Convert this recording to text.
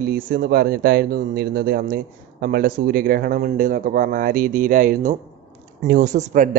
Release എന്ന് പറഞ്ഞിട്ടായിരുന്നു നിന്നിരുന്നത്. അന്ന് നമ്മളുടെ സൂര്യഗ്രഹണമുണ്ട് എന്നൊക്കെ പറഞ്ഞ ആ രീതിയിലായിരുന്നു ന്യൂസ് സ്പ്രെഡ്.